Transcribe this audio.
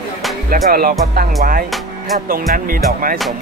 แล้วก็เราก็ตั้งไว้ถ้าตรงนั้นมีดอกไม้สม